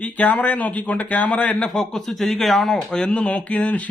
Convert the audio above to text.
ഈ ക്യാമറയെ നോക്കിക്കൊണ്ട് ക്യാമറ എന്നെ ഫോക്കസ് ചെയ്യുകയാണോ എന്ന് നോക്കിയതിന്.